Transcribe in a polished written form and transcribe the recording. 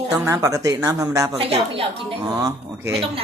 ต้องน้ำปกติน้ำธรรมดาปกติ เขย่าเขย่ากินได้เลย อ๋อโอเค ไม่ต้อง